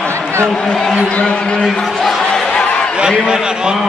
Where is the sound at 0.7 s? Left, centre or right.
Centre.